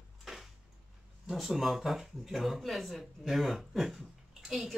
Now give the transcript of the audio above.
Nasıl mantar? Çok lezzetli. Değil mi? İyi ki.